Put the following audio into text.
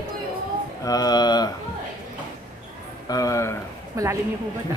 Malalim yung hugot.